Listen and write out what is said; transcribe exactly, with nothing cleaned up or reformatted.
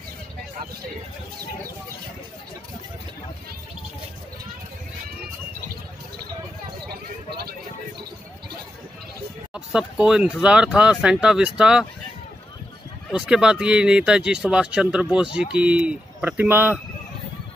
आप सबको इंतज़ार था सेंटा विस्टा, उसके बाद ये नेताजी सुभाष चंद्र बोस जी की प्रतिमा।